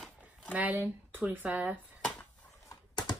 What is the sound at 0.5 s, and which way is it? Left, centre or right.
Speech, right.